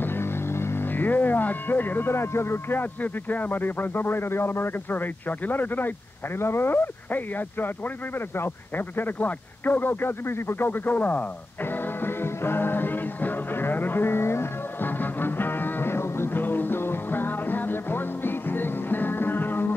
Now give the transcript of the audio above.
Yeah, I dig it. Isn't that just good? Catch it if you can, my dear friends. Number 8 on the All-American Survey. Chucky Leonard tonight at 11. Hey, at 23 minutes now after 10 o'clock. Go, go, Country Music for Coca-Cola. Everybody's Janet Dean. The go-go crowd have their 4-speed 6 now.